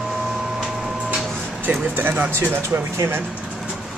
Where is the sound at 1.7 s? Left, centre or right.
Right.